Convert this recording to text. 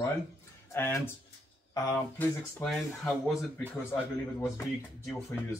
Right? And please explain how was it, because I believe it was a big deal for you as